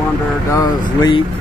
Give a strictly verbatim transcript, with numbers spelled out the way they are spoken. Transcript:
Cylinder does leak.